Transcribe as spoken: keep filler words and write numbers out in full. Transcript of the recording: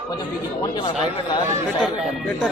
కొంచెం.